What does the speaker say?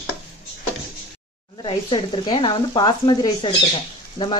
வந்து ரைஸ் எடுத்திருக்கேன். நான் வந்து பாஸ்மதி ரைஸ் எடுத்திருக்கேன். இந்த மாதிரி.